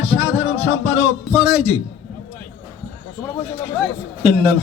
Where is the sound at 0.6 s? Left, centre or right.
Left.